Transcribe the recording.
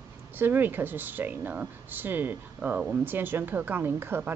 这 Rick 是谁呢？是我们健身课、杠铃课、